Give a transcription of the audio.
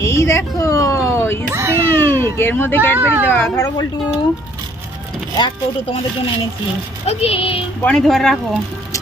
এই দেখো স্টিক, এর মধ্যে ক্যাডবেরি দেওয়া। ধরো বল্টু, এক কৌটো তোমাদের জন্য এনেছি। ওকে। বনি ধরে রাখো।